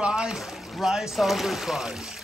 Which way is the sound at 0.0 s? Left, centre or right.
Centre.